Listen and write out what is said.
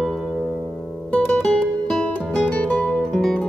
(no speech)